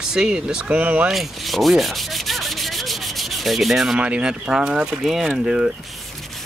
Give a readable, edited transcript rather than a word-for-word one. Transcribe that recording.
See it, it's going away. Oh yeah. Take it down, I might even have to prime it up again and do it.